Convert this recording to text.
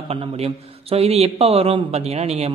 பண்ண முடியும். ஸோ இது எப்போ வரும் பார்த்தீங்கன்னா, நீங்கள்